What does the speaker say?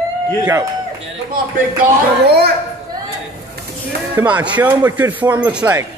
Go. Come on, big dog. Come on, show them what good form looks like.